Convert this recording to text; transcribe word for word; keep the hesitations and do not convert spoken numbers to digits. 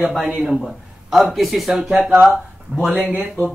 Binary number. अब किसी संख्या का बोलेंगे तो।